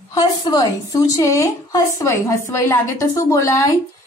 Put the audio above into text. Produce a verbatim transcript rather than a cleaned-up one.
હસ્વઈ. શું છે? હસ્વઈ. હસ્વઈ લાગે તો શું બોલાય?